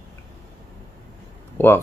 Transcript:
Wah,